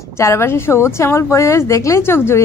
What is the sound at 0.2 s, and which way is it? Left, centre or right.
A woman's voice, left.